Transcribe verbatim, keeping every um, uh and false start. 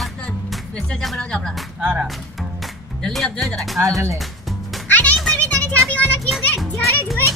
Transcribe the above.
Special ચા બનાવજો આપણા. હારા. જલ્દી આપજો જરાક. હા, જલ્દી. આ ટાઈમ પર બી તને ચા પીવાનો થયો કે જ્યારે જુએ.